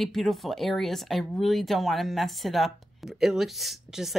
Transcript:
Beautiful areas. I really don't want to mess it up. It looks just